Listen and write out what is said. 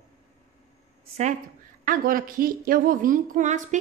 Certo? Agora aqui eu vou vir com as